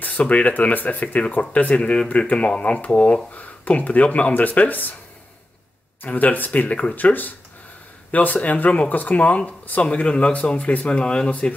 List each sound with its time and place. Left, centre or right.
0.0 s speech: left
1.8 s speech: centre; by 4.9 s left
6.0 s speech: left
7.0 s speech: left